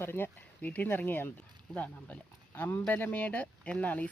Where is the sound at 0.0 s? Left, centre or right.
Left.